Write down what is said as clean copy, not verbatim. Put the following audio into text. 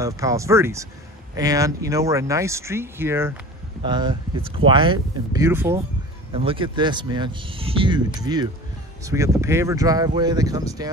Of Palos Verdes. And you know, we're a nice street here. It's quiet and beautiful. And look at this, man, huge view. So we got the paver driveway that comes down.